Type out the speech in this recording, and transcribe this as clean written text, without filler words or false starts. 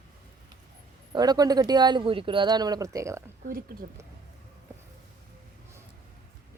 എവിടെ കൊണ്ട് കെട്ടിയാലും കുരുക്കിടും. അതാണ് ഇവിടെ പ്രത്യേകത. കുരുക്ക് ട്രിപ്പ്.